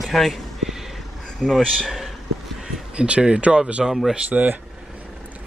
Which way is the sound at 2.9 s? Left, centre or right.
Right.